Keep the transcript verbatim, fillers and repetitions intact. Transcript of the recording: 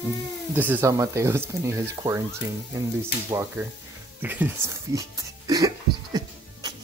This is how Mateo's spending his quarantine in Lucy's walker. Look at his feet.